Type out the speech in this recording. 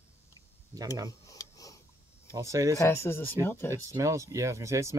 Nom nom. I'll say this. Passes the smell test. It smells, yeah, I was gonna say it smells.